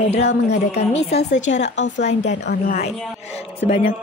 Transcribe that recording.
Katedral mengadakan misa secara offline dan online. Sebanyak